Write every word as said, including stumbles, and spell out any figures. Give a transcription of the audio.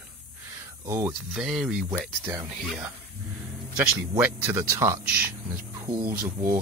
Oh, it's very wet down here. It's actually wet to the touch, and there's pools of water.